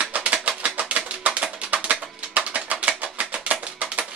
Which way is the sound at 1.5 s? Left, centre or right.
Right.